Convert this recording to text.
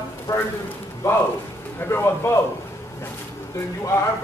Virgin Vogue. Have you ever watched Vogue? No. Then you are a